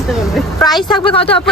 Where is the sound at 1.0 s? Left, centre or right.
Centre.